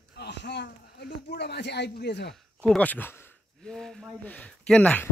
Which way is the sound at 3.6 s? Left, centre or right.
Centre.